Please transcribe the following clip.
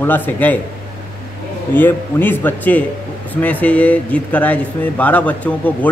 से गए, तो ये 19 बच्चे उसमें से ये जीत कर आए, जिसमें 12 बच्चों को गोल्ड।